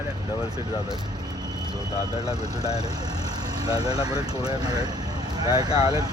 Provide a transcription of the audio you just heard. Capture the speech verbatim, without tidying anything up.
Double seat जात आहे. So दादरला भेटू डायरेक्ट. दादरला बरेच पोरं येणार आहेत. काय काय आलेत.